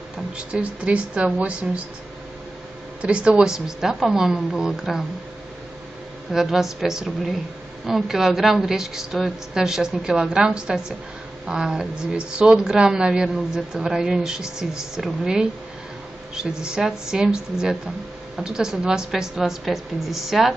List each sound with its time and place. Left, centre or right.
0.4 s speech: centre
3.0 s speech: centre
6.3 s a woman's voice: centre